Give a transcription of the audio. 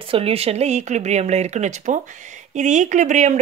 சொல்யூஷனில் ஈக்லிபிரியமில் இருக்குன்னு வச்சுப்போம். இது ஈக்லிபிரியம்.